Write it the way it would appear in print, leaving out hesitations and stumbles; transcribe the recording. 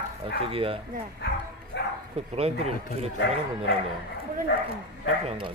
아, 저기야. 네. 그 블라인드를 저래 조그만한 걸 넣어놨노? 그러니까. 창피한 거.